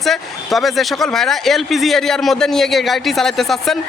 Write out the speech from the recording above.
তবে যে সকল ভাইরা এলপিজি এরিয়ার মধ্যে নিয়ে গিয়ে গাড়িটি চালাতে চাচ্ছেন।